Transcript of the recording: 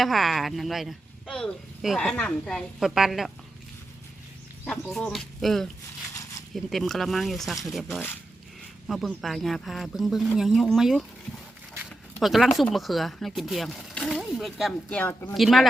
ผ้าอันนั้นไว้นะ เออ เออ เอาน้ำใส่ ข่อยปั่นแล้ว ซักผ้าห่ม เออ เห็นเต็มกะละมังอยู่ ซักให้เรียบร้อย มาเบิ่งปลายาพา เบิ่งเบิ่งยังยกมาอยู่ ข่อยกำลังซุปมะเขือแล้วกินเที่ยง เฮ้ย ไปจ้ำแจ่ว กินมาแล้